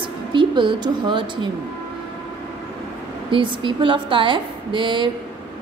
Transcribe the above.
People to hurt him. These people of Taif, they